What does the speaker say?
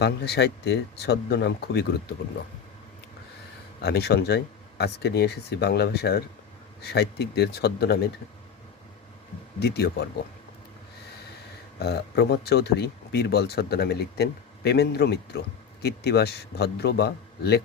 বাংলা সাহিত্যে ছদ্মনাম খুবই গুরুত্বপূর্ণ। আমি সঞ্জয়, আজকে নিয়ে এসেছি বাংলা ভাষার সাহিত্যিকদের ছদ্মনামের দ্বিতীয় পর্ব। প্রমোদ চৌধুরী বীরবল ছদ্মনামে লিখতেন। প্রেমেন্দ্র মিত্র কৃত্তিবাস ভদ্র বা লেখক।